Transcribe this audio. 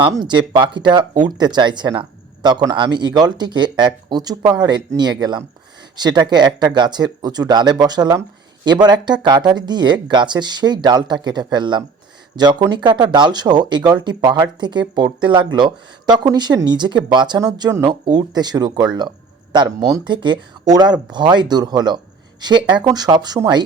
যে পাখিটা উড়তে চাইছে না। তখন আমি ঈগলটিকে এক উঁচু পাহাড়ে নিয়ে গেলাম। সেটাকে একটা গাছের উঁচু ডালে বসালাম। এবার একটা কাটারি দিয়ে গাছের সেই ডালটা কেটে ফেললাম। যখনই কাটা ডালসহ ঈগলটি পাহাড় থেকে পড়তে লাগলো, তখনই সে নিজেকে বাঁচানোর জন্য উড়তে শুরু করলো। তার মন থেকে ওড়ার ভয় দূর হলো। সে এখন সবসময়।